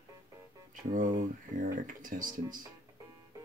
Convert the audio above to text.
Trochanteric testants.